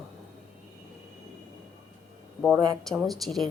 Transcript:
বড় এক চামচ জিরের।